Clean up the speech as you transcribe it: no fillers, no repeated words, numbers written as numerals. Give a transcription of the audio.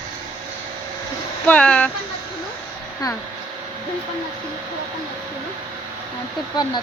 50 kilo. हां. दही 50 kilo, खोबा 50 किलो. आणि ते 50.